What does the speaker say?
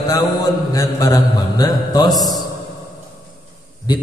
Tahun ngan barang mamna tos.